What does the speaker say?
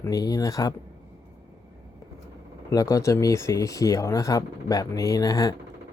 นี้นะครับ แล้วก็จะมีสีเขียวนะครับแบบนี้นะฮะ